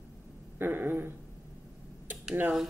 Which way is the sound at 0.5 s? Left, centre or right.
Right.